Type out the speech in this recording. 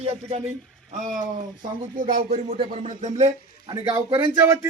या ठिकाणी सांगू, गावकरी मोठ्या प्रमाणात जमले आणि गावकऱ्यांच्या वतीने.